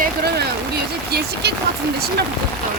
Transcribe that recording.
네, 그러면 우리 요새 비에 씻길 것 같은데 신발 바꿔줄까?